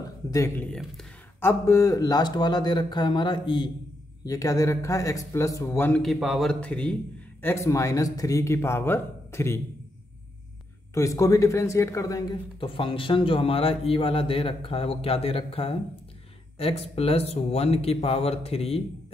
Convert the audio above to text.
देख लिए। अब लास्ट वाला दे रखा है हमारा ई, ये क्या दे रखा है x plus 1 की power 3 x minus 3 की पावर 3, तो इसको भी डिफ्रेंशिएट कर देंगे। तो फंक्शन जो हमारा ई वाला दे रखा है वो क्या दे रखा है, x plus 1 की पावर 3।